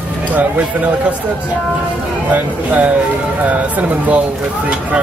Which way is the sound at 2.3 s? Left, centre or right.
Right.